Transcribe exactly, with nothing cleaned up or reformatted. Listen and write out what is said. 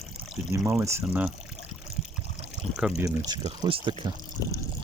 Піднімалися на кабіночках. Ось така.